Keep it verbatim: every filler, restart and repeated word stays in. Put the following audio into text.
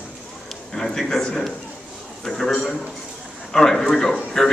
And I think that's it. Did that cover everybody? All right, here we go. Caribbean.